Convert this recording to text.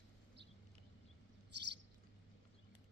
(no speech)